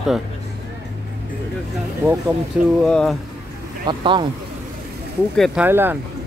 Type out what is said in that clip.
Welcome to Patong, Phuket, Thailand.